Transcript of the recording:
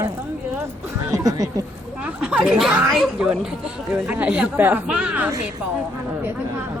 ต้องเยอะ โยนโยนให้แป๊บ เทปอ เสีย15